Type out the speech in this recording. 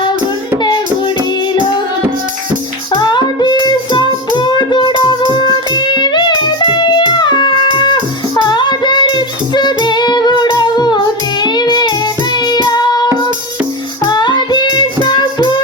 గుండె గుడిలో. ఆది సంభూతుడవు నీవేనయ్యా, ఆదరించు దేవుడవు నీవేనయ్యా. ఆది.